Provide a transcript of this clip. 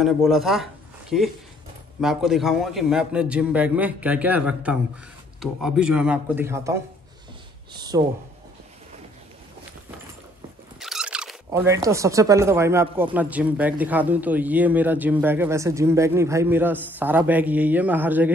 मैंने बोला था कि मैं आपको दिखाऊंगा कि मैं अपने जिम बैग में क्या क्या रखता हूँ, तो अभी जो है मैं आपको दिखाता हूँ। ऑलराइट, तो सबसे पहले तो भाई मैं आपको अपना जिम बैग दिखा दूं। तो ये मेरा जिम बैग है। वैसे जिम बैग नहीं भाई, मेरा सारा बैग यही है, मैं हर जगह।